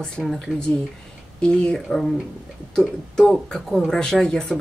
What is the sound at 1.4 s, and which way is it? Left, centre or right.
Speech, centre.